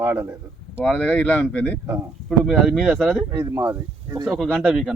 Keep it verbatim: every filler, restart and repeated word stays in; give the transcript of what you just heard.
వాడలేదు. వాడలేగా ఇలా అనిపోయింది. ఆ, ఇప్పుడు మీ- అది మీదే సార్ అది? ఇది మాది. ఇది. ఒకసారి ఒక గంట వీక్.